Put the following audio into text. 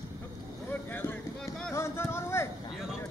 Turn, turn all the way.